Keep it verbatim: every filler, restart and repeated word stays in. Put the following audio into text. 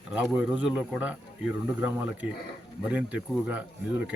రాబోయే రోజుల్లో కూడా ఈ రెండు గ్రామాలకి మరింత ఎక్కువగా నిధులు.